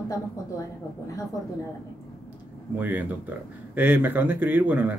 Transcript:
Contamos con todas las vacunas, afortunadamente. Muy bien, doctora. Me acaban de escribir, bueno, en las